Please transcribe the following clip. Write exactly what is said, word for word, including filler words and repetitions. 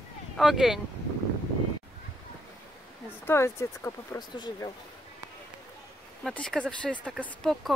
Ogień! Jezu, to jest dziecko po prostu żywioł. Matyśka zawsze jest taka spoko.